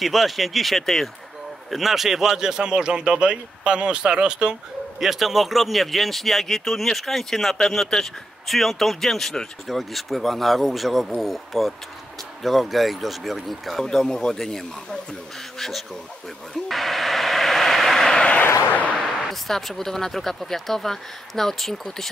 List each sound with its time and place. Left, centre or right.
0.0 s a man's voice: centre; by 4.6 s right
5.0 s speech: centre
16.6 s radio: centre
18.0 s a sound: left
18.4 s vehicle: left
18.9 s speech: centre